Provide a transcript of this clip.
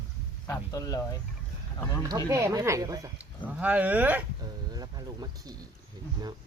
สามต้นร้อย เขาแก่มาให้บ่ซะ เอาให้เอ้ย เออ แล้วพาลูกมาขี่เนาะ